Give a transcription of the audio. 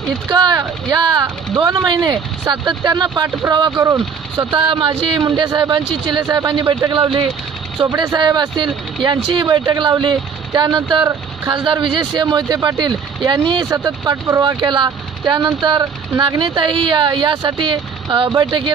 इतकं या 2 महिने सातत्यानं पाठपुरावा करून स्वतः माझी मुंडे साहेबांची चिले साहेबांनी बैठक लावली, चोपडे साहेब असतील यांचीही बैठक लावली, त्यानंतर खासदार विजयसिंह मोहिते पाटील यांनीही सतत पाठपुरावा केला, त्यानंतर नागनीताई यासाठी बैठकी.